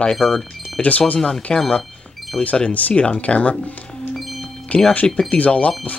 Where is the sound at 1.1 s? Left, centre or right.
Centre.